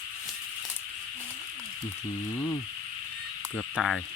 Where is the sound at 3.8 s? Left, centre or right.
Centre.